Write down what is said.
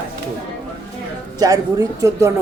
4 ভরি 14 আনা।